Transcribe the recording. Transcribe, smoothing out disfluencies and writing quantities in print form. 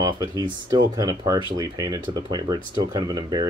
Off, but he's still kind of partially painted to the point where it's still kind of an embarrassment.